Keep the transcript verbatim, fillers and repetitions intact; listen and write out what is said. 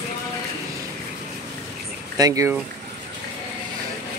Thank you.